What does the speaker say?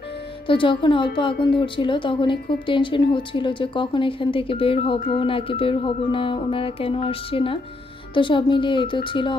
তো যখন অল্প আগুন ধরছিল তখনই খুব টেনশন হচ্ছিল যে কখন এখান থেকে বের হব নাকি বের হব না, ওনারা কেন আসছে না। তো সব মিলিয়ে এই তো ছিল।